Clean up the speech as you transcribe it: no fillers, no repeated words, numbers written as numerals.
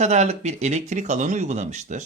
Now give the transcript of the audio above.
Kadarlık bir elektrik alanı uygulamıştır.